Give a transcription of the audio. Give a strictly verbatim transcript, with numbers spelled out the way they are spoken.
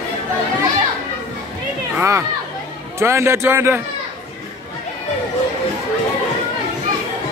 Ah, twende twende.